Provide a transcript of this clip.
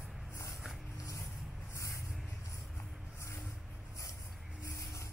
(no speech)